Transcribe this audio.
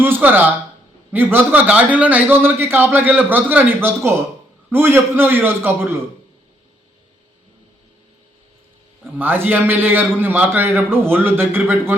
చూసుకోరా నీ బ్రతుకు. ఆ గార్డెన్లోని 500కి కాపలాకి వెళ్ళి బ్రతుకురా నీ బ్రతుకు. నువ్వు చెప్తున్నావు ఈరోజు కబుర్లు. మాజీ ఎమ్మెల్యే గారి గురించి మాట్లాడేటప్పుడు ఒళ్ళు దగ్గర పెట్టుకొని.